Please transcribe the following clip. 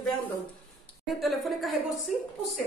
Estiver andando. Meu telefone carregou 5%.